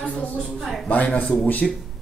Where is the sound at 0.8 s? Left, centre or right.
Left.